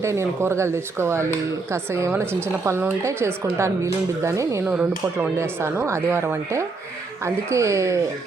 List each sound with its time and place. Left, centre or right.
0.0 s speech: right
4.6 s speech: right
5.4 s speech: right